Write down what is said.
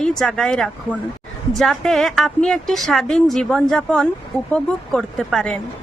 জায়গায় রাখুন, যাতে আপনি একটি স্বাধীন জীবনযাপন উপভোগ করতে পারেন।